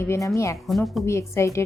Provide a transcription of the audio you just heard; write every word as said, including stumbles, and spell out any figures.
Even আমি এখনও খুবই এক্সাইটেড।